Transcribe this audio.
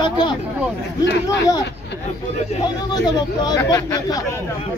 Car. Withdraw that. Our members have parked their car.